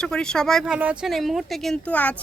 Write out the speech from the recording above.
আশা করি সবাই ভালো আছেন। এই মুহূর্তে কিন্তু আছি।